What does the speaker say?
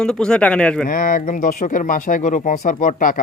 পৌঁছে টাকা নিয়ে আসবেন। হ্যাঁ, একদম দর্শকের বাসায় গরু পৌঁছার পর টাকা।